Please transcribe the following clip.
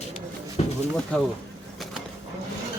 হলমত খাবো।